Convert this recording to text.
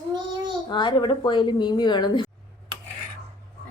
ആരെവിടെ പോയാലും മീമി വേണമെന്ന്.